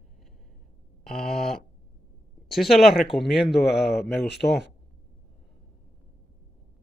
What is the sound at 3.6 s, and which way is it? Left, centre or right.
Speech, left.